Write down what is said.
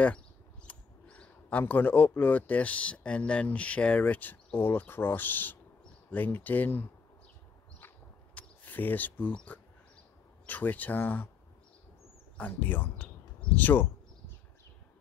I'm going to upload this and then share it all across LinkedIn, Facebook, Twitter, and beyond. So,